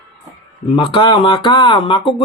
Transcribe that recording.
Maka, maka, mako.